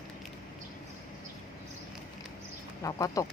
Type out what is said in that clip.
เราก็ตก